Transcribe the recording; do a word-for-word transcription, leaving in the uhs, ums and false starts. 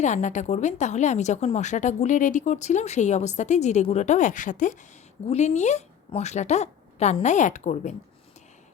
রান্নাটা করবেন, তাহলে আমি যখন মশলাটা গুলে রেডি করছিলাম সেই অবস্থাতেই জিরে গুঁড়োটাও একসাথে গুলে নিয়ে মশলাটা রান্নায় অ্যাড করবেন।